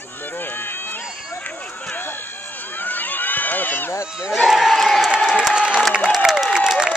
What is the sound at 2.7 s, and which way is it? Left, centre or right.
Run, left.